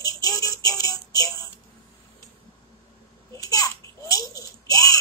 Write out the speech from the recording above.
Look, me.